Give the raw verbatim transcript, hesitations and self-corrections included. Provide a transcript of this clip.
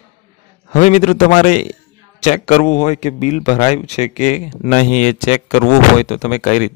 હવે મિત્રો, તમારે ચેક કરવું હોય કે બિલ ભરાયું છે કે નહીં, એ ચેક કરવું હોય તો તમે કઈ રીતે?